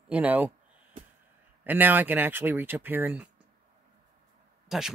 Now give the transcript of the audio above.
You know. And now I can actually reach up here and touch